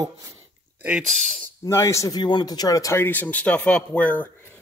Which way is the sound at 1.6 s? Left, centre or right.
Left.